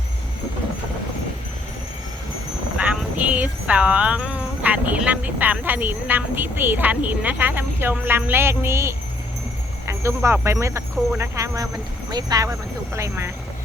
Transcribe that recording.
ลำที่สองถ่านหินลำที่สามถ่านหินลำที่สี่ถ่านหินนะคะท่านผู้ชมลำแรกนี้ ทางตุ้มบอกไปเมื่อสักครู่นะคะเมื่อมันไม่ทราบว่ามันทุกอะไรมา